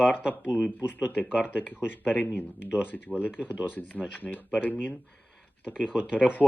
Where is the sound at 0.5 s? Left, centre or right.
Centre.